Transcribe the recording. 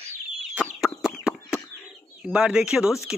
एक बार देखिए दोस्त।